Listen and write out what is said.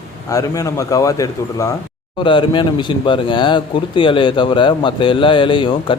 அருமையாக நம்ம கவாத்து எடுத்து விடலாம். ஒரு அருமையான மிஷின் பாருங்கள். குருத்து இலையை தவிர மற்ற எல்லா இலையும் கட்.